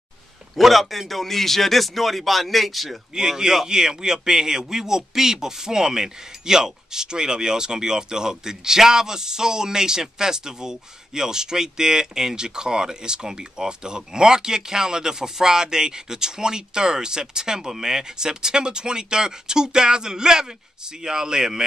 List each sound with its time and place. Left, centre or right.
0.6 s a man's voice: centre
3.2 s a man's voice: right